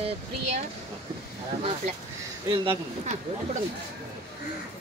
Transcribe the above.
பிரியா மாப்பிள்ளை. கொடுங்க.